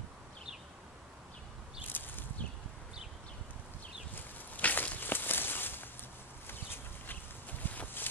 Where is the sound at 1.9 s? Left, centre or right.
Left.